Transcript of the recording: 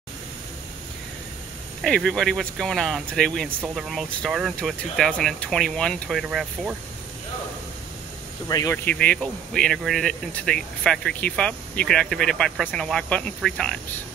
Hey everybody, what's going on? Today we installed a remote starter into a 2021 Toyota RAV4. It's a regular key vehicle. We integrated it into the factory key fob. You could activate it by pressing the lock button 3 times.